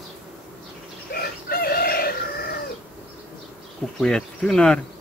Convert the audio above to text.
Cu puiet tânăr.